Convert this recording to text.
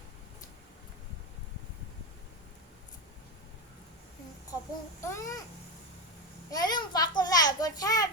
ขอบคุณอย่าลืมฝากกดไลค์กดแชร์